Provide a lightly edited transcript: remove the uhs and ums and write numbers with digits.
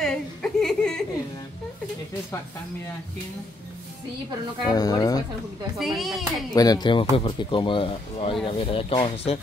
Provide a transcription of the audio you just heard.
Este es para acá, mira, chino. Sí, pero no carga rubor y se va a hacer un poquito de sombra en el cachete. Bueno, entremos pues, porque como va a ir a ver allá qué vamos a hacer.